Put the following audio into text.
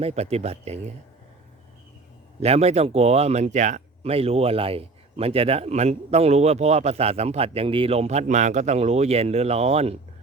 ไม่ปฏิบัติอย่างเงี้ย แล้วไม่ต้องกลัวว่ามันจะไม่รู้อะไร มันต้องรู้ว่าเพราะว่าประสาทสัมผัสอย่างดีลมพัดมาก็ต้องรู้เย็นหรือร้อน